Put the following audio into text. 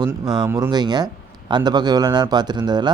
முருங்கைங்க. அந்த பக்கம் இவ்வளோ நேரம் பார்த்துட்டு இருந்ததில்.